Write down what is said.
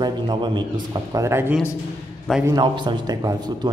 Vai vir novamente nos quatro quadradinhos, vai vir na opção de teclado flutuante.